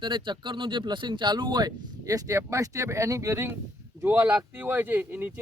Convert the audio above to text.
અત્યારે ચક્કરનું જે ફ્લશિંગ ચાલુ હોય એ step by step any bearing જોવા લાગતી હોય છે. એ નીચે.